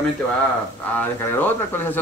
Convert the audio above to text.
Va a descargar otra actualización.